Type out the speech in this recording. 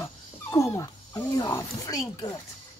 Kom maar. Ja, flinkert.